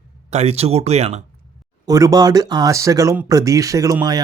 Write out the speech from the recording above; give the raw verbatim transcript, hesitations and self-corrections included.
കഴിച്ചുകൂട്ടുകയാണ്. ഒരുപാട് ആശകളും പ്രതീക്ഷകളുമായ.